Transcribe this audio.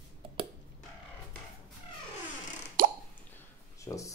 Сейчас.